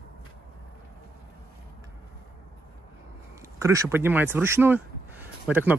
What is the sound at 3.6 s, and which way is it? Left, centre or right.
Speech, centre.